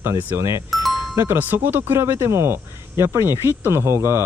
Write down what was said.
たんですよね。だからそこと比べてもやっぱりね、フィットの方が